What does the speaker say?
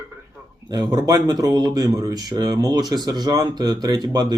Горбань Дмитро Володимирович, молодший сержант, 3 БАТ.